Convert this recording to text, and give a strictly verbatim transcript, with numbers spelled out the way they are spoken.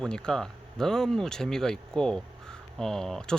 보니까 너무 재미가 있고 어, 좋.